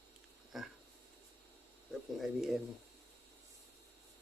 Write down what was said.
อ่ะ เว็บของ IBM.